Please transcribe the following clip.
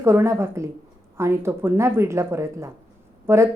करुणा भाकली आणि तो पुन्हा बीडला परतला. परत.